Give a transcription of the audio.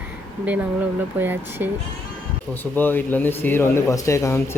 அப்படியே நாங்களும் உள்ளே போயாச்சு. ஸோ சுபா வீட்டிலேருந்து சீர் வந்து ஃபஸ்ட்டே காமிச்சு.